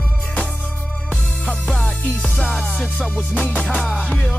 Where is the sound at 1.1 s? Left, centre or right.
Left.